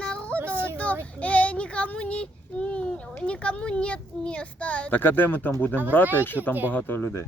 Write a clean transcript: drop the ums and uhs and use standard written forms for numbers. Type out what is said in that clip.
Народу, то никому нет места. Так а де ми там будемо грати, якщо там багато людей?